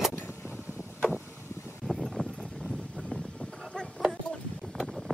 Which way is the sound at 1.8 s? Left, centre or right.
Centre.